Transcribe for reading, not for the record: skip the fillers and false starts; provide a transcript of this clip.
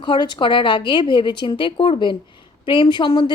খরচ করার আগে ভেবেচিন্তে করবেন। প্রেম সম্বন্ধে।